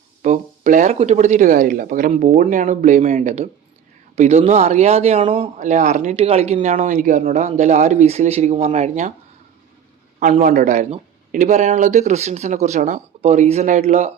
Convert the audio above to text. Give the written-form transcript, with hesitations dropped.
അപ്പോൾ പ്ലെയറെ കുറ്റപ്പെടുത്തിയിട്ട് കാര്യമില്ല, പകരം ബോർഡിനെയാണ് ബ്ലെയിം ചെയ്യേണ്ടത്. അപ്പോൾ ഇതൊന്നും അറിയാതെയാണോ അല്ലെ അറിഞ്ഞിട്ട് കളിക്കുന്നതാണോ എനിക്ക് അറിഞ്ഞൂടാ. എന്തായാലും ആ ഒരു വിസിൽ ശരിക്കും പറഞ്ഞു കഴിഞ്ഞാൽ അൺവാണ്ടഡ് ആയിരുന്നു. ഇനി പറയാനുള്ളത് ക്രിസ്റ്റൻസനെ കുറിച്ചാണ്. ഇപ്പോൾ റീസെന്റ് ആയിട്ടുള്ള